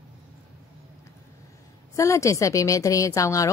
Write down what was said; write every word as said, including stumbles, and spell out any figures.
ဆက်လက်တင်ဆက်ပေးမယ့်သတင်းအကြောင်းကတော့။